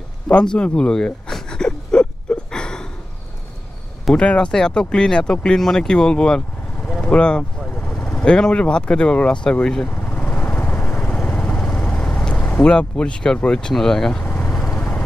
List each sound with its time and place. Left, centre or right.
0.3 s a sound: centre
4.1 s speech: centre
7.8 s vehicle: centre
8.2 s speech: centre
10.0 s vehicle: left
12.6 s speech: centre
14.4 s vehicle: centre